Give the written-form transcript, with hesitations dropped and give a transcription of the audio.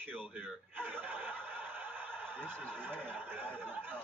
Kill here. This is where I.